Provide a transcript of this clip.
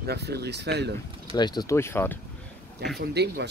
Nach Friedrichsfelde. Vielleicht ist Durchfahrt. Ja, von dem war.